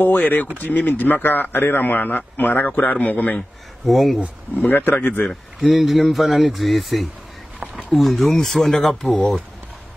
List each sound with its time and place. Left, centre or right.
0.0 s speech: left
3.8 s speech: centre
4.6 s speech: left
5.7 s speech: centre
9.0 s speech: centre